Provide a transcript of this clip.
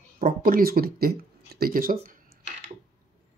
Properly इसको देखते हैं। देखिए सर।